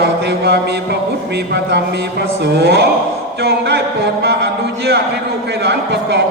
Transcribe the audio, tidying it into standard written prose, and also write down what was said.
เทวามีพระพุทธมีพระธรรมมีพระสงฆ์จงได้โปรดมาอนุญาตให้ลูกให้หลานประกอบ